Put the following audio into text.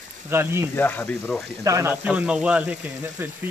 غاليين. يا حبيب روحي انت. تعال نعطيهم موال هيك نقفل فيه.